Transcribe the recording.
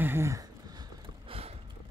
हैं।